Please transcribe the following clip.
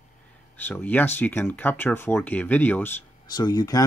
So yes, you can capture 4K videos. So you can